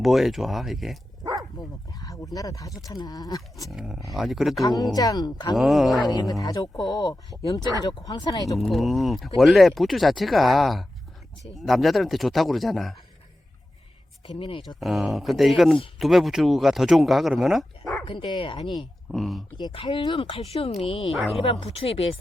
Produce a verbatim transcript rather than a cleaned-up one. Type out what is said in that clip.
뭐에 좋아 이게? 뭐, 뭐 아, 우리나라 다 좋잖아. 어, 아니 그래도 강장, 강 어. 뭐 이런 거 다 좋고 염증에 좋고 황산화에 좋고. 음, 근데- 원래 부추 자체가 그치? 남자들한테 좋다고 그러잖아. 스태미나에 좋다. 어, 근데 이거는 두메 부추가 더 좋은가 그러면은? 근데 아니 음. 이게 칼륨, 칼슘이 어. 일반 부추에 비해서.